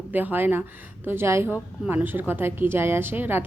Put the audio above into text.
হয় না। তো যাই হোক, মানুষের কথায় কী যায় আসে। রাতে।